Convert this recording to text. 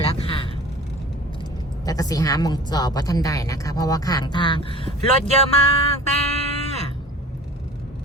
แล้วค่ะ แต่ก็สิหาหมองจอบว่าทันใดนะคะ เพราะว่าข้างทางรถเยอะมากแม่